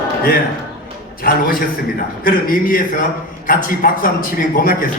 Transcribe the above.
예, 잘 오셨습니다. 그런 의미에서 같이 박수 한번 치면 고맙겠습니다.